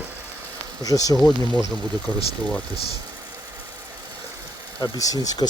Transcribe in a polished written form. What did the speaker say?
Вже сьогодні можна буде користуватись. Абісінська.